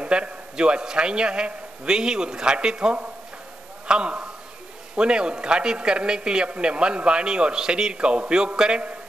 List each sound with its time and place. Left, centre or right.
0.0 s a man's voice: right